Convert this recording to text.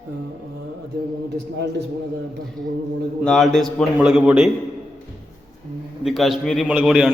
അത് 3 teaspoon, 4 teaspoon അത് മുളക്. 4 ടീസ്പൂൺ മുളക് പൊടി. ഇത് കാശ്മീരി മുളക് പൊടിയാണ്.